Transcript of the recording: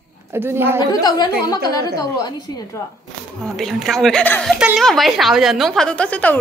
ꯑꯗꯨꯅꯤ ꯍꯥꯏꯗꯣ꯫ ꯑꯗꯨ ꯇꯧꯔꯅꯨ, ꯑꯃ ꯀꯂꯔꯗ ꯇꯧꯔꯣ, ꯑꯅꯤ ꯁꯨꯏ ꯅꯠꯇ꯭ꯔꯣ? ꯕꯦꯂꯨꯟ ꯀꯥꯞꯈ꯭ꯔꯦ꯫ ꯇꯜꯂꯤ ꯃꯥ ꯋꯥꯔꯤ ꯁꯥꯕꯁꯦ ꯅꯣꯡ ꯐꯥꯗꯣꯛꯇꯁꯨ ꯇꯧ꯫